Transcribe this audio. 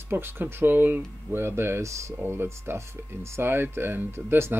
Xbox control where there's all that stuff inside, and there's